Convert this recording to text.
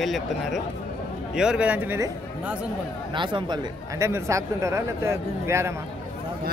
వేలు చెప్తున్నారు. ఎవరు వేదాంతి మీది? నాసంపల్లి. అంటే మీరు సాకుతుంటారా లేకపోతే బేరమా?